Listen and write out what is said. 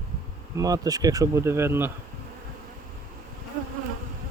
Маточка, якщо буде видно.